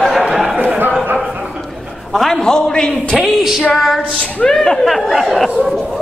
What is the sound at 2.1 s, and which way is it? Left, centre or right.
Speech, centre.